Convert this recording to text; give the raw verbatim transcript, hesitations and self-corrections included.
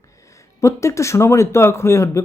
প্রত্যেকটা সোনামণির ত্বক হয়ে উঠবে।